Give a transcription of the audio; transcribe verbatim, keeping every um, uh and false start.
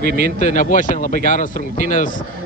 Minti. Nebuvo šiandien labai geros rungtynės.